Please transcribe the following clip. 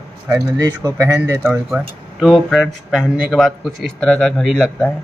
Finally इसको पहन लेता हूँ एक बार। तो फ्रेंड्स पहनने के बाद कुछ इस तरह का घड़ी लगता है।